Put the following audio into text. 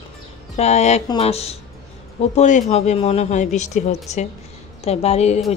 প্রায় এক মাস উপরে হবে মনে হয় বৃষ্টি হচ্ছে। তাই বাড়ির ওই